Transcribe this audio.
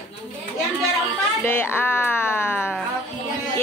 Yang juara 4 DA.